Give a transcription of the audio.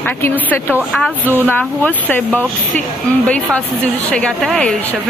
Aqui no setor azul, na rua C, box 1, bem fácilzinho de chegar até eles, tá vendo?